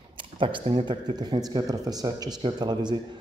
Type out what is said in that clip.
Tak stejně tak ty technické profese v České televizi.